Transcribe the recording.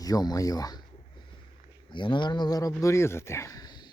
Йо-моє. Я, напевно, зараз буду різати.